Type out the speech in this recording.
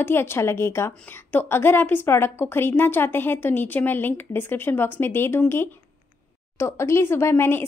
ही अच्छा लगेगा। तो अगर आप इस प्रोडक्ट को ख़रीदना चाहते हैं तो नीचे मैं link description box में दे दूँगी। तो अगली सुबह मैंने।